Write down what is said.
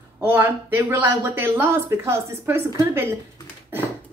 Or they realize what they lost because this person could have been.